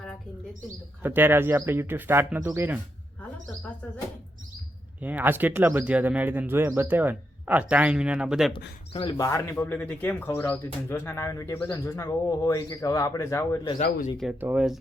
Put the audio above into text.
રાખીને દેતી ને તો. તો ત્યારે હજી આપણે યુટ્યુબ સ્ટાર્ટ નહોતું કર્યું ને. હાલો તો પાછા જાય. હે, આજ કેટલા બધા હતા? મેં તને જોઈએ બતાવ્યા ને, આ 3 મહિનાના બધા ફેમિલી બહારની પબ્લિક હતી, કેમ ખબર આવતી હતી? જોશના આવીને વિડીયો બધા, જોશના ઓહો, એ કે હવે આપણે જવું એટલે જવું જ કે તો હવે.